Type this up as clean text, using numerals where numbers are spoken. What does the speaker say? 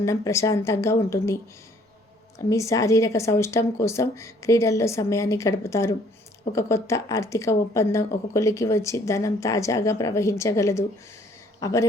ప్రశాంతంగా ఉంటుంది. మీ శారీరక సౌష్టం కోసం క్రీడల్లో సమయాన్ని గడుపుతారు. ఒక కొత్త ఆర్థిక ఒప్పందం ఒక కొలికి వచ్చి ధనం తాజాగా ప్రవహించగలదు.